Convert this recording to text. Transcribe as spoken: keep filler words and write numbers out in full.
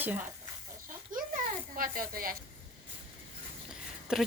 Не надо. Хватит ото ящик.